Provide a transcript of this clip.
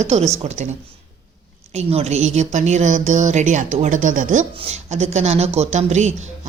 ತೋರಿಸ್ಕೊಡ್ತೀನಿ. ಈಗ ನೋಡಿರಿ, ಈಗ ಪನ್ನೀರದು ರೆಡಿ ಆಯ್ತು, ಒಡೆದದು. ಅದಕ್ಕೆ ನಾನು ಕೊತ್ತಂಬರಿ.